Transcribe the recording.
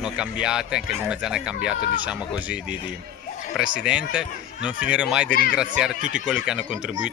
Cambiate, anche il Lumezzane è cambiato, diciamo così, di presidente. Non finirò mai di ringraziare tutti quelli che hanno contribuito.